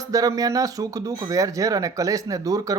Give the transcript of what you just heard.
દરમિયાનના સુખ દુઃખ, વેરઝેર અને કલેશને દૂર કરવા.